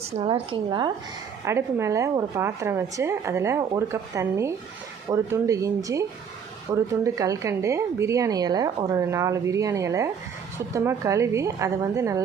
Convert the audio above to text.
நல்லா இருக்கீங்களா? அடுப்பு மேலே ஒரு பாத்திரம் வச்சு அதில் ஒரு கப் தண்ணி, ஒரு துண்டு இஞ்சி, ஒரு துண்டு கல்கண்டு, பிரியாணி இலை ஒரு 4 பிரியாணி இலை சுத்தமாக கழுவி அதை வந்து நல்லா.